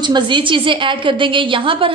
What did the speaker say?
कुछ मजीद चीजें ऐड कर देंगे। यहाँ पर।